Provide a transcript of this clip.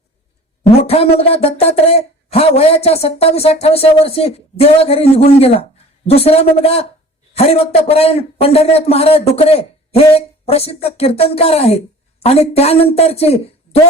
मोठा मुलगा दत्तात्रय हा वयाच्या 27-28व्या वर्षी देवाघरी निघून गेला. दुसरा मुलगा हरिभक्त परायण पंढरीनाथ महाराज डुकरे हे एक प्रसिद्ध कीर्तनकार आहेत आणि त्यानंतरची दोन.